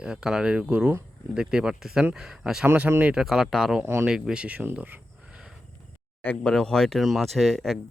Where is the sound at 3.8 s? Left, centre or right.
Right.